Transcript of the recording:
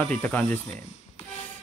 といった感じですね。